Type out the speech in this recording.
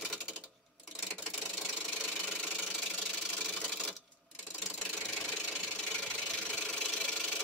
(no speech)